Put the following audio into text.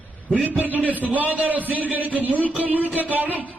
விழுப்புரத்துடைய சுகாதார சீர்கேடுக்கு முழுக்க முழுக்க காரணம்.